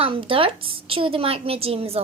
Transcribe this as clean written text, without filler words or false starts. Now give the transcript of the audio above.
Tam 4 Cutie Mark Magic'imiz.